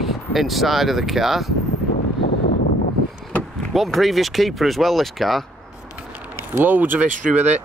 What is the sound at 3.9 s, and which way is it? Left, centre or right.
Speech, centre.